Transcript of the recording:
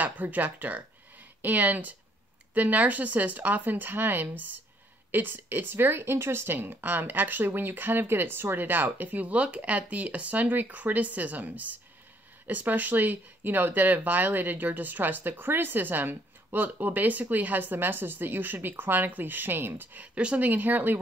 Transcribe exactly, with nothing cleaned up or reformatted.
Projector. And the narcissist, oftentimes, it's it's very interesting, um, actually, when you kind of get it sorted out. If you look at the sundry criticisms, especially, you know, that have violated your distrust, the criticism will, will basically has the message that you should be chronically shamed. There's something inherently